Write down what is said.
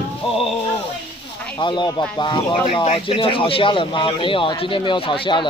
Hello，爸爸，Hello，今天有炒虾仁吗？没有，今天没有炒虾仁。